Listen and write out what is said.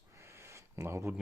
Нагрудний.